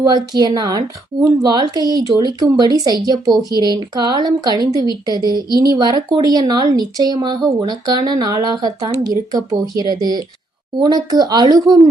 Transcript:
உருவாக்கிய நான் உன் வாழ்க்கையை ஜொலிக்கும்படி செய்யப் போகிறேன். காலம் கனிந்து விட்டது. இனி வரக்கூடிய நாள் நிச்சயமாக உனக்கான நாளாகத்தான் இருக்கப் போகிறது. உனக்கு அழுகும்.